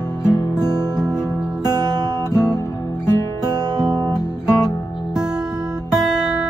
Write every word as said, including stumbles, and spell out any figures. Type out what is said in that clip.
(no speech)